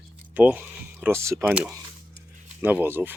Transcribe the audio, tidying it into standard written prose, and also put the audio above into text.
Po rozsypaniu nawozów.